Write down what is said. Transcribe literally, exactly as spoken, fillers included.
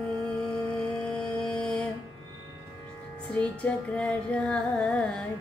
Sri Chakra.